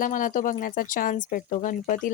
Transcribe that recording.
मला तो बघण्याचा चान्स भेटतो. गणपती.